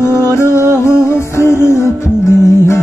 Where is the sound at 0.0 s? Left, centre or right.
Left.